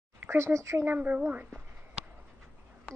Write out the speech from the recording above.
Christmas tree number 1.